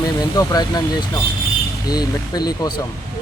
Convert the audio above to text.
మేము ఎంతో ప్రయత్నం చేసినాం ఈ మెట్పల్లి కోసం.